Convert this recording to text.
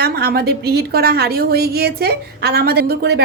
আমাদের প্রিহিট করা হাঁড়িও হয়ে গিয়েছে আর আমাদের সুন্দর করে।